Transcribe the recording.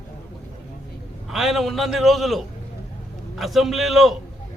ఆయన ఉన్నన్ని రోజులు అసెంబ్లీలో.